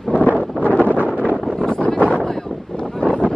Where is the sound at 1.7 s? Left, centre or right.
Left.